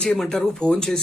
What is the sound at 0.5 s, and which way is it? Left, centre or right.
Speech, left.